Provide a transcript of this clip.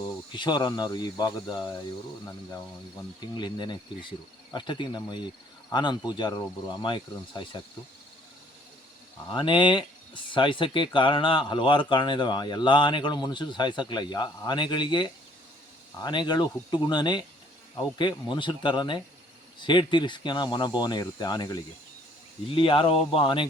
ಕಿಶೋರ್ ಅನ್ನೋರು ಈ ಭಾಗದ ಇವರು ನನಗೆ ಒಂದು ತಿಂಗಳ ಹಿಂದೆಯೇ ತಿಳಿಸಿರು. ಅಷ್ಟೊತ್ತಿಗೆ ನಮ್ಮ ಈ ಆನಂದ್ ಪೂಜಾರರೊಬ್ಬರು ಅಮಾಯಕರನ್ನು ಸಾಯಿಸಾಕ್ತು. ಆನೆ ಸಾಯಿಸೋಕ್ಕೆ ಕಾರಣ ಹಲವಾರು ಕಾರಣ ಇದಾವೆ. ಎಲ್ಲ ಆನೆಗಳು ಮನುಷ್ಯರು ಸಾಯಿಸೋಕ್ಕಿಲ್ಲ. ಆನೆಗಳು ಹುಟ್ಟುಗುಣನೇ ಅವಕ್ಕೆ ಮನುಷ್ಯರ ಥರನೇ ಸೇಡು ತೀರಿಸ್ಕೊಳೋ ಮನೋಭಾವನೆ ಇರುತ್ತೆ ಆನೆಗಳಿಗೆ. ಇಲ್ಲಿ ಯಾರೋ ಒಬ್ಬ ಆನೆ.